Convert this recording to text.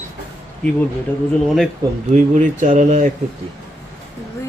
কি বলবো, এটার ওজন অনেক কম, 2 ভরি 4 আনা 1 রত্তি।